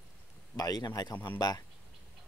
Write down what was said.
7 năm 2023.